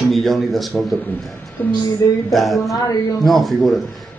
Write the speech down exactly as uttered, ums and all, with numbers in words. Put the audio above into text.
Milioni d'ascolto puntata. Tu mi devi perdonare, io No, figurati.